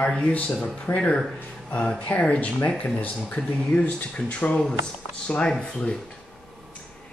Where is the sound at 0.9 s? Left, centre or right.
Left.